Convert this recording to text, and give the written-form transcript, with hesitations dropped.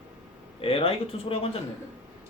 에라이 같은 소리하고 앉았네.